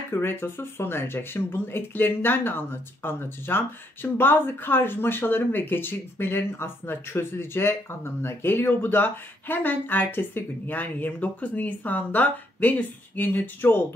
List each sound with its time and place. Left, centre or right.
0.1 s speech: left